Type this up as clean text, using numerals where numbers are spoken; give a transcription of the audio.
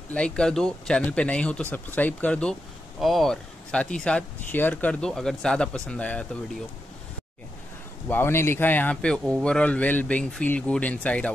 Like कर दो, channel पे नए हो तो सब्सक्राइब कर दो और साथ ही साथ शेयर कर दो अगर ज़्यादा पसंद आया तो वीडियो। वाव ने लिखा है यहाँ पे overall well being feel good inside out.